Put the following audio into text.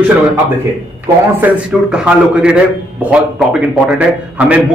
अब देखिए कौन सा इंस्टीट्यूट कहां लोकेटेड है, बहुत टॉपिक इंपॉर्टेंट है। हमें।